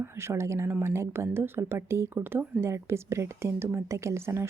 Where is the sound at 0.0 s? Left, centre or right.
Right.